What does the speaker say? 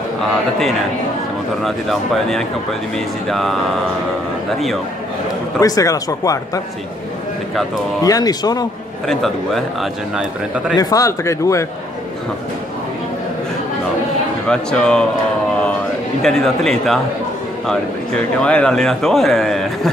Ad Atene, siamo tornati da un paio, neanche un paio di mesi da Rio. Purtroppo. Questa era la sua quarta? Sì, peccato. Gli anni sono? 32, a gennaio 33. Ne fa altre due? No, mi faccio intendi da atleta? No, che magari da allenatore.